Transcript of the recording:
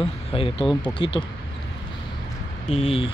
Hay de todo un poquito. Y